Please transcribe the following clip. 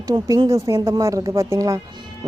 பிங்கும் சேர்ந்த மாதிரி இருக்குது பார்த்தீங்களா.